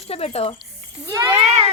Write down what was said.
ഇഷ്ടപ്പെട്ടോ?